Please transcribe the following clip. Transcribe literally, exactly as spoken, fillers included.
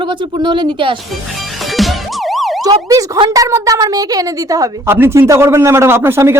বছর পূর্ণ হলে নিতে আসবে। চব্বিশ ঘন্টার মধ্যে আমার মেয়েকে এনে দিতে হবে। আপনি চিন্তা করবেন না ম্যাডাম, আপনার স্বামীকে।